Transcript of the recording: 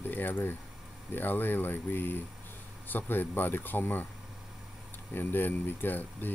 The array like we separate by the comma, and then we get the